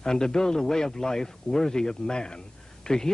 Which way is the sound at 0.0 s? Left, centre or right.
Centre.